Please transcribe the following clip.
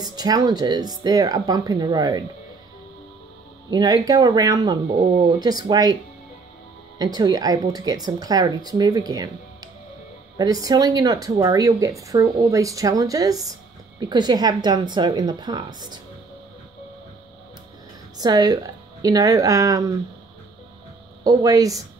Challenges, they're a bump in the road. You know, go around them or just wait until you're able to get some clarity to move again. But it's telling you not to worry, you'll get through all these challenges because you have done so in the past. So, always